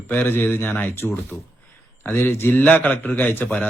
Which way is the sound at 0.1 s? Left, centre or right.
Left.